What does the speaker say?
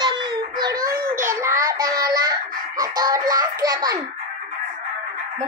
पडून गेला तर मला हातावर लासला पण. मग.